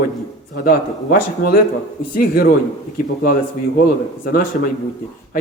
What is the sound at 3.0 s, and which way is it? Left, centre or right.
Speech, left.